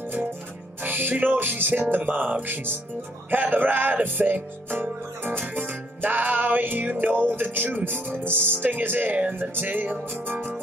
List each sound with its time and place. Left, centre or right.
0.8 s music: right